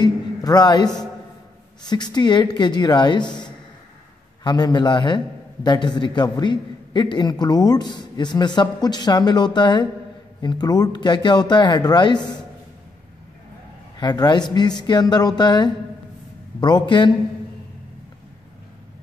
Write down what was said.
Rice 68 kg rice हमें मिला है, that is recovery. It includes, इसमें सब कुछ शामिल होता है। इंक्लूड क्या क्या होता है? Head rice, head rice भी इसके अंदर होता है, ब्रोकन।